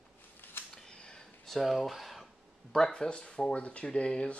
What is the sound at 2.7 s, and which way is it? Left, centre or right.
Speech, centre.